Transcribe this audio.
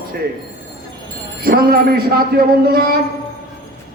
সংগ্রামী সাথী ও বন্ধুগণ।